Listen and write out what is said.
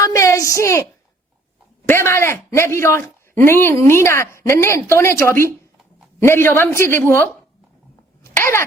မယ်ရှင်။ ဘယ်မှာလဲ။ နေပြည်တော် နီးတာ 2 နှစ် 3 နှစ်ကျော်ပြီ။ နေပြည်တော်မှ မဖြစ်သေးဘူးဟုတ်။ အဲ့ဒါ